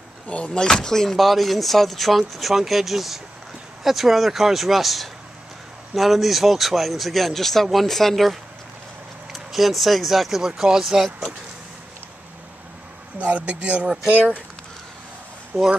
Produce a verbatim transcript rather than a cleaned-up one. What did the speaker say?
All nice clean body inside the trunk, the trunk edges. That's where other cars rust. Not on these Volkswagens. Again, just that one fender. Can't say exactly what caused that, but not a big deal to repair. Or